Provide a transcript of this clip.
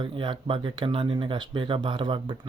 ಯಾಕೆ ಭಾಗ್ಯಕ್ಕೆ ನಾನು ನಿನಗೆ ಅಷ್ಟು ಬೇಗ ಭಾರವಾಗ್ಬಿಟ್ನ?